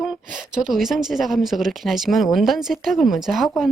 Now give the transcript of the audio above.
저도 의상 제작하면서 그렇긴 하지만 원단 세탁을 먼저 하고 하는.